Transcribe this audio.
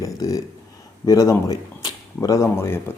விரத முறையை பற்றி.